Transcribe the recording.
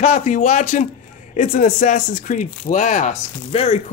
Coffee watching? It's an Assassin's Creed flask. Very cool.